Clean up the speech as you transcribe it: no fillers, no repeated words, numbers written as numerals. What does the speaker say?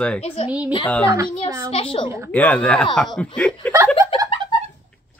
Is it Me Meow special? Yeah, that. Wow.